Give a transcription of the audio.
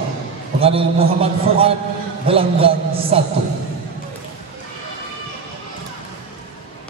Pengadil Muhammad Fuad, gelanggang 1.